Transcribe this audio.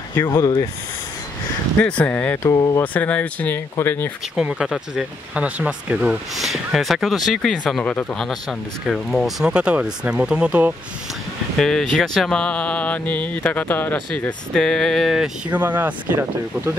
遊歩道です。でですね、忘れないうちにこれに吹き込む形で話しますけど、先ほど飼育員さんの方と話したんですけども、その方はですね、もともと、東山にいた方らしいです。で、ヒグマが好きだということで、